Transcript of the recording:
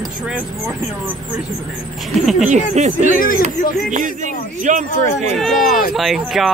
Transporting a refrigerator. Using jump ring. Oh my god.